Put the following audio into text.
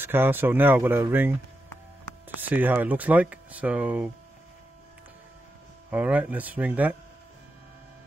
Car. So now I've got a ring to see how it looks like. So alright, let's ring that.